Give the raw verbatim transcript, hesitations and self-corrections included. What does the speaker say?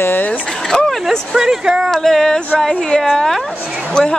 Is. Oh, and this pretty girl is right here with her.